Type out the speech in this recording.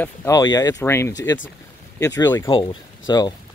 Oh yeah, it's raining. It's really cold. So.